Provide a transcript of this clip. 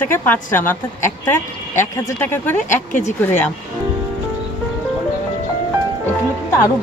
টাকা 5টা আম, অর্থাৎ একটা 1000 টাকা করে 1 কেজি করে আম। এগুলো কিন্তু আরো।